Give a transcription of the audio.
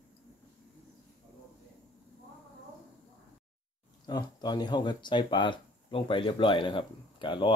เอา ตอนนี้เฮาก็ใส่ปลาลงไปเรียบร้อยนะครับ ก็รอ